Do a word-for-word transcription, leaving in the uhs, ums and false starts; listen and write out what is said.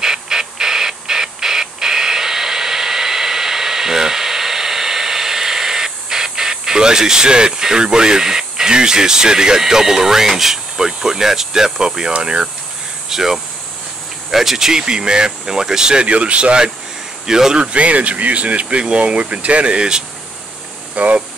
Yeah. But as I said, everybody that used this said they got double the range by putting that, that puppy on there. So that's a cheapie, man. And like I said, the other side, the other advantage of using this big long whip antenna is uh,